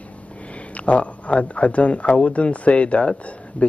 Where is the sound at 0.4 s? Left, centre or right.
Left.